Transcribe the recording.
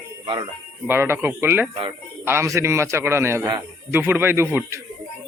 12টা। 12টা খোপ করলে 12টা। আরামসে ডিম বাচ্চা করানো যাবে। হ্যাঁ। 2 foot by 2 foot.